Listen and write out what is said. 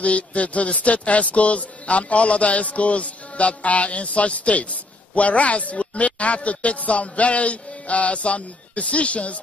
the state EXCOs and all other EXCOs that are in such states. Whereas we may have to take some decisions.